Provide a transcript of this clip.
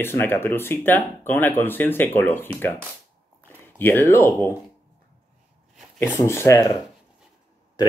Es una caperucita con una conciencia ecológica. Y el lobo es un ser